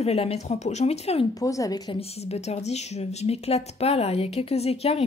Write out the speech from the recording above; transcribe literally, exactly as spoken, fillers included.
Je vais la mettre en pause. J'ai envie de faire une pause avec la Missus Butterdish. Je, je m'éclate pas là. Il y a quelques écarts.